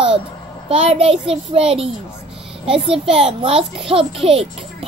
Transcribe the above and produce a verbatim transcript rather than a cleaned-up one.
Five Nights at Freddy's, S F M, Last Cupcake.